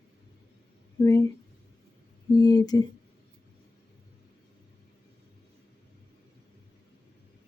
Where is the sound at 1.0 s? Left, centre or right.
Centre.